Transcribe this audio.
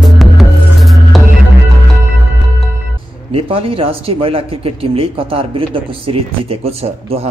नेपाली राष्ट्रिय महिला क्रिकेट टिमले कतार विरुद्धको सिरिज जितेको छ। दोहा।